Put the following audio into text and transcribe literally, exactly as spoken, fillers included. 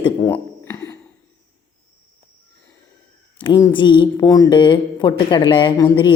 சேர்த்துக்குவோம். இஞ்சி, பூண்டு, பொட்டுக்கடலை, முந்திரி.